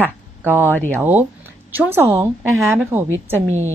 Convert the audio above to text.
ค่ะก็เดี๋ยวช่วง2นะคะแม่โควิดจะมี